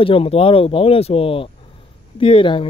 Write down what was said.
ကျွန်တော်မသွားတော့ဘူး။ဘာလို့လဲဆိုတော့တည့်ရတဲ့အတိုင်းပဲ။